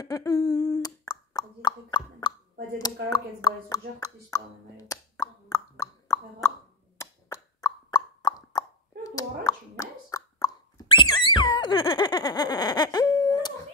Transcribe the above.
Բայց եթե գտնեմ։ Բայց եթե կարող ես բարես ուժեղ պիտի սպանեմ այո։ Եղավ։ Դու առաջինն ես։